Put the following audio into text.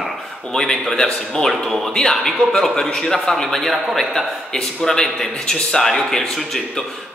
Un movimento a vedersi molto dinamico, però per riuscire a farlo in maniera corretta è sicuramente necessario che il soggetto